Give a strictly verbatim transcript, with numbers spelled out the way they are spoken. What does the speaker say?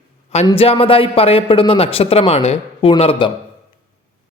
അഞ്ചാമതായി പറയപ്പെടുന്ന നക്ഷത്രമാണ് പുണർതം.